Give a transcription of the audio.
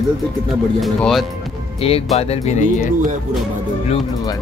बादल तो कितना बढ़िया लग रहा है। बहुत, एक बादल भी नहीं है, ब्लू है पूरा बादल, ब्लू ब्लू बादल।